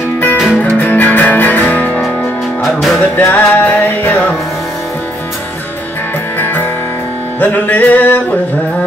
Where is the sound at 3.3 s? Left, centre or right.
Left.